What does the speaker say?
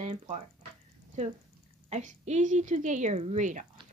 Part. So it's easy to get your reed off.